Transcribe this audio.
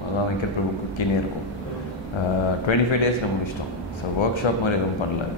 அதான் வெங்கட் பிரபு குக்கினே இருக்கும். 25 டேஸில் முடிச்சிட்டோம். So work shop மாதிரி எதுவும் பண்ணல.